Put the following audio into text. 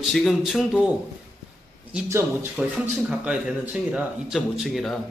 지금 층도 2.5층, 거의 3층 가까이 되는 층이라 2.5층이라.